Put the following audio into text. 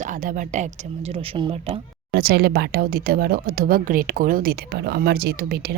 আদা বাটা, 1 চামচ রসুন বাটা। তোমরা চাইলে বাটাও দিতে পারো অথবা গ্রেট করেও দিতে পারো। আমার যেহেতু বেটে।